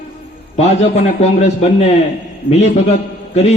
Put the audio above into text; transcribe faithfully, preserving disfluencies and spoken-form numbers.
ભાજપ અને કોંગ્રેસ બંને મિલીભગત કરી.